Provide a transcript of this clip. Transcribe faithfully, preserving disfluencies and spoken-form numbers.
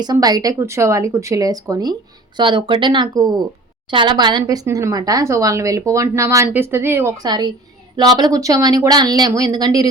బయటే కూర్చోవాలి కుర్చీలు వేసుకొని. సో అదొక్కటే నాకు చాలా బాధ అనిపిస్తుంది అనమాట. సో వాళ్ళని వెళ్ళిపోమంటున్నామా అనిపిస్తుంది ఒకసారి, లోపల కూర్చోమని కూడా అనలేము, ఎందుకంటే.